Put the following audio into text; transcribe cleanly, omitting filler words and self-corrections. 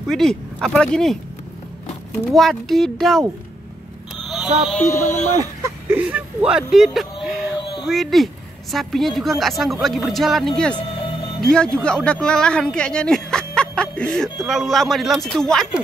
Widih, apalagi nih? Wadidaw. Sapi teman-teman. Wadidaw. Widih, sapinya juga nggak sanggup lagi berjalan nih guys. Dia juga udah kelelahan kayaknya nih. Terlalu lama di dalam situ. Waduh.